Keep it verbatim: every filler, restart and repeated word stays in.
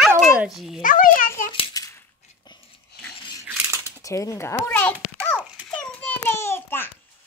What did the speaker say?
싸워야지. 싸워야지. 재은이가. 그래, 또 힘들다.